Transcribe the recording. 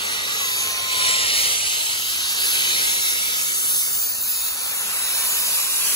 (no speech)